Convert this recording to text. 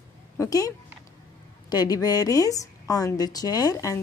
Okay. Teddy bear is on the chair and